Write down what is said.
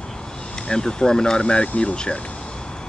And perform an automatic needle check.